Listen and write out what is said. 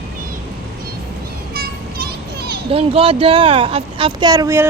Don't go there. After we'll